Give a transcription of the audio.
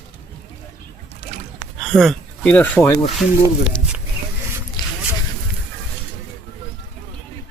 হ্যাঁ। এটা সহ একবার সুন্দর করে।